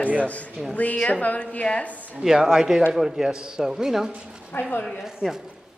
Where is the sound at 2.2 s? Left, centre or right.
Centre.